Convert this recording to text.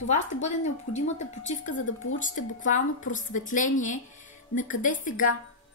Това ще бъде необходимата почивка, за да получите буквално просветление на къде сега.